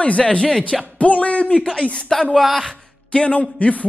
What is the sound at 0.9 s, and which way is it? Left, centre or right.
Music, left.